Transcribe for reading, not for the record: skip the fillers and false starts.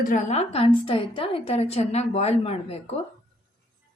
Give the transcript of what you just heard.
ಅದ್ರಲ್ಲ ಕಾಣಿಸ್ತಾ ಇತ್ತಾ? ಈ ಥರ ಚೆನ್ನಾಗಿ ಬಾಯ್ಲ್ ಮಾಡಬೇಕು.